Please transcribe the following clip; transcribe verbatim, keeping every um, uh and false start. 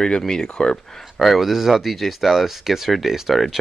Radio Media Corp. All right, well, this is how D J Stylus gets her day started.